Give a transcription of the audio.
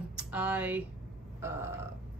I